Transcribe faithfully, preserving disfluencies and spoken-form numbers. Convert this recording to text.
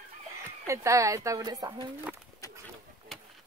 Esta, esta gruesa.